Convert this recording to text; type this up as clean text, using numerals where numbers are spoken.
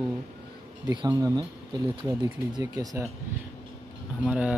दिखाऊंगा मैं, पहले थोड़ा देख लीजिए कैसा हमारा।